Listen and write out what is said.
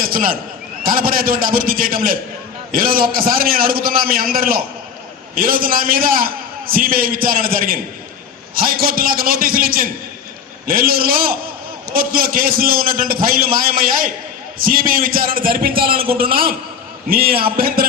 చేస్తున్నాడు, కనపడేటువంటి అభివృద్ధి చేయటం లేదు. ఈరోజు ఒక్కసారి నేను అడుగుతున్నా మీ అందరిలో, ఈరోజు నా మీద సిబిఐ విచారణ జరిగింది. హైకోర్టు నాకు నోటీసులు ఇచ్చింది. నెల్లూరులో కోర్టులో కేసులో ఉన్నటువంటి ఫైళ్లు మాయమయ్యాయి, సిబిఐ విచారణ జరిపించాలనుకుంటున్నాం, నీ అభ్యంతరం.